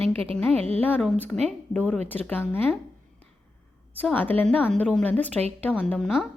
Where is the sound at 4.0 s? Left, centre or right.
Centre.